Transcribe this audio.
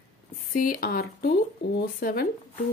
Cr2O7 2-